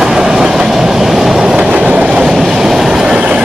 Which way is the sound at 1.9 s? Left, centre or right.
Right.